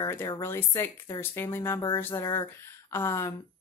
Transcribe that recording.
They're really sick. There's family members that are